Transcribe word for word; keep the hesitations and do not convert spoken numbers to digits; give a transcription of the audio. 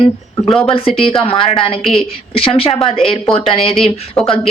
Global సిటీగా మారడానికి Shamshabad airport అనేది ఒక.